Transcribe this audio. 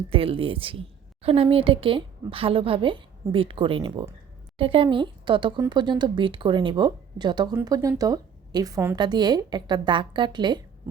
তেল দিয়েছি। এখন আমি এটাকে ভালোভাবে বিট করে নেব। এটাকে আমি ততক্ষণ পর্যন্ত বিট করে নিব যতক্ষণ পর্যন্ত এই ফোমটা দিয়ে একটা দাগ কাটলে।